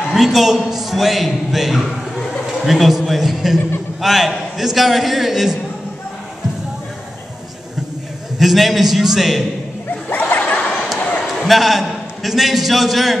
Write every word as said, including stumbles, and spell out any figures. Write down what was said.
Rico Suave. Rico Suave. All right, this guy right here is, his name is You Say It. Nah, his name's Joe Germ.